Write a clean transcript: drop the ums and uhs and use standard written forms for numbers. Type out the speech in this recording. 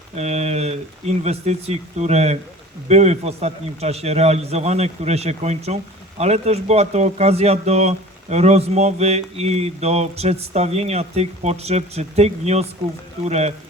Inwestycji, które były w ostatnim czasie realizowane, które się kończą, ale też była to okazja do rozmowy i do przedstawienia tych potrzeb czy tych wniosków, które